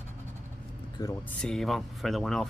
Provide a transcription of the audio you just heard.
Good old Sable for the one off.